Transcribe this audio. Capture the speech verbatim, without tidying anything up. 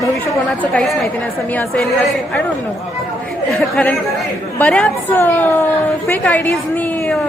भविष्य कोणाचं काहीच माहिती नाही. असं मी असेल, असेल, I don't know, कारण बऱ्याच फेक I डीजनी.